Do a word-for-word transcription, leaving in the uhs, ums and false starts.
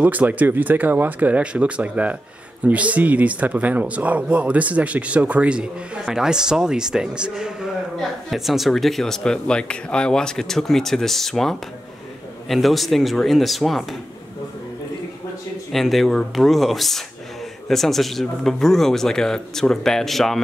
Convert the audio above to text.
Looks like too. If you take ayahuasca, it actually looks like that. And you see these type of animals. Oh, whoa, this is actually so crazy. And I saw these things. It sounds so ridiculous, but like ayahuasca took me to this swamp, and those things were in the swamp. And they were brujos. That sounds such a, but brujo is like a sort of bad shaman.